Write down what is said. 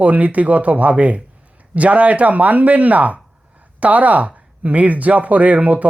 ও নীতিগতভাবে। যারা এটা মানবেন না তারা মীরজাফরের মতো।